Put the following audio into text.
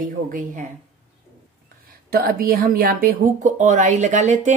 हो गई है। तो अब ये हम यहाँ पे हुक और आई लगा लेते हैं।